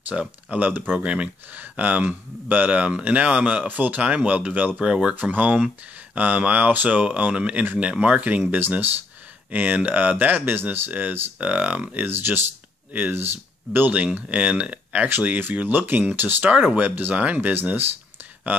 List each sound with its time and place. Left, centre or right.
0.1 s speech: centre
0.6 s speech: right
0.9 s speech: right
3.6 s speech: right
4.7 s speech: centre
5.1 s speech: right
9.5 s speech: right
10.9 s speech: right
12.1 s speech: right
13.8 s speech: right
16.4 s speech: right